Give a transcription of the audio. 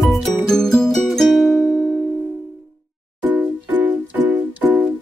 (no speech)